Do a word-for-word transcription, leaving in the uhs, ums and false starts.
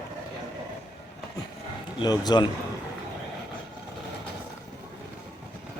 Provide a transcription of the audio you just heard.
লোকজন।